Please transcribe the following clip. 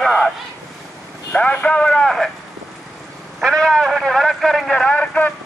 நான்காவதாக திணையாகுடி வழக்கறிஞர் ஆர்க்கும்.